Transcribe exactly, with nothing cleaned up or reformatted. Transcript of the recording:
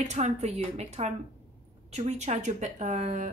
Make time for you. Make time to recharge your uh,